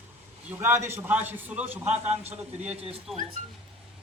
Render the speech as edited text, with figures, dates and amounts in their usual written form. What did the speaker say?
యుగాది శుభాశిస్సులు, శుభాకాంక్షలు తెలియచేస్తూ.